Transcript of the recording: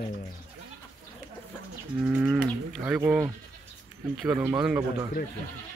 아이고, 인기가 너무 많은가 보다. 그렇죠.